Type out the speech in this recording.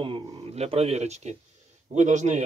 Для проверочки. Вы должны